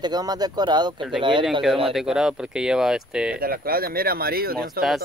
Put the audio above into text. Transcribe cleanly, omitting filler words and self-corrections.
Te quedó más decorado que el de William quedó más decorado porque lleva este. El de la Claudia, mira, amarillo de un solo.